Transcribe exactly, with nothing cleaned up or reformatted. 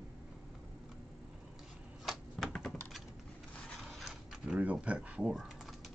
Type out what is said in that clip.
There we go, pack four.